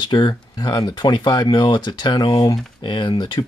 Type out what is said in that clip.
On the 25 mil, it's a 10 ohm, and the 2.